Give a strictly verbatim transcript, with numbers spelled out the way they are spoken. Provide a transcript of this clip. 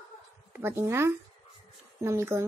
இப்போ பார்த்தீங்கன்னா நம்மளுக்கு வந்து.